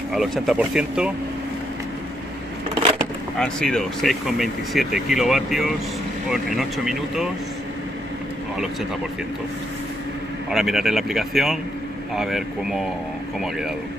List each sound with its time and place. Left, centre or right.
0.1 s speech: centre
2.7 s a sound: right
3.3 s speech: centre
10.5 s speech: centre